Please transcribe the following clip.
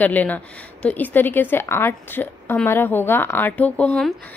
कर लेना। तो इस तरीके से 8 हमारा होगा। आठों को हम